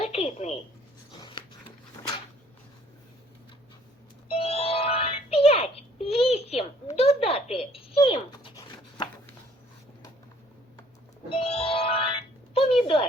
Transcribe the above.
Блакитний. 5, 8, додати 7. Помідор.